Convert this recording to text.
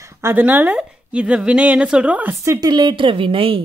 அதனால இந்த வினை என்ன சொல்கிறோம்? அசிட்டிலேற்ற வினை.